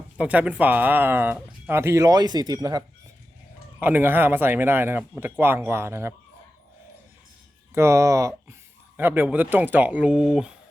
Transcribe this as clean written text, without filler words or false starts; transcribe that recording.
ต้องใช้เป็นฝา RT 140นะครับ เอา1 5มาใส่ไม่ได้นะครับ มันจะกว้างกว่านะครับ ก็ นะครับเดี๋ยวผมจะจ้องเจาะรู